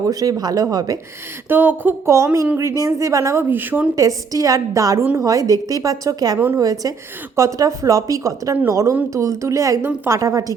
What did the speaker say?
অবশ্যই ভালো হবে। তো খুব কম ইনগ্রিডিয়েন্টস দিয়ে বানাবো, ভীষণ টেস্টি আর দারুণ হয়। দেখতেই পাচ্ছ কেমন হয়েছে, কতটা ফ্লপি, কতটা নরম তুলতুলে, একদম ফাটাফাটি।